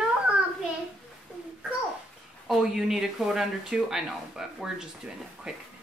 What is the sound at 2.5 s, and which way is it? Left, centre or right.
Speech, centre.